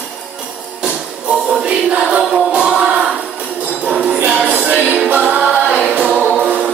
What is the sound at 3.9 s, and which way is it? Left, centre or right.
Music, right.